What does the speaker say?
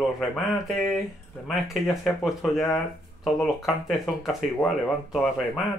Los remates, además es que ya se ha puesto ya, todos los cantes son casi iguales, van todos a remate.